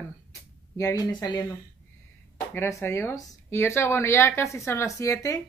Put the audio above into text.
Ya viene saliendo. Gracias a Dios. Y ahorita, bueno, ya casi son las 7.